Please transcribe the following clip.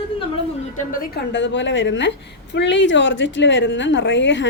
നമ്മൾ 350 കണ്ടതുപോലെ വരുന്ന ഫുള്ളി ജോർജറ്റിൽ വരുന്ന നിറയെ.